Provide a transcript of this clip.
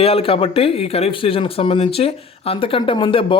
వేయాలి కాబట్టి ఈ ఖరీఫ్ సీజన్కి సంబంధించి అంతకంటే ముందే.